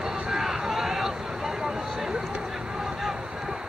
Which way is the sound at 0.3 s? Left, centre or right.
Centre.